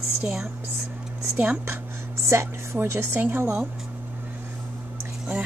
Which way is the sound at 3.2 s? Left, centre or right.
Right.